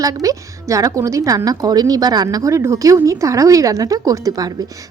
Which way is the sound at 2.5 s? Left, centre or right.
Right.